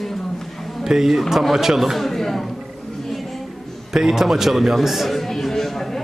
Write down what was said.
P'yi tam açalım. P'yi tam açalım yalnız.